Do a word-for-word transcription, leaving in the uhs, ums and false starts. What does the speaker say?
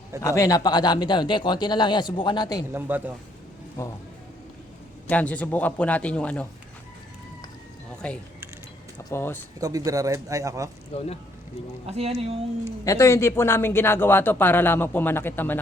Ito. Abe, napakadami daw. Hindi, konti na lang. Yan, subukan natin. Ilan ba to? Oh. Yan, susubukan po natin yung ano. Okay. Tapos, Ikaw bibira red? Ay, ako? Ikaw na. Hindi ko Kasi ano yung... ito hindi po namin ginagawa to para lamang po manakit na manakit.